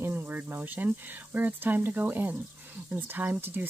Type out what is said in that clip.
Inward motion, where it's time to go in. It's time to do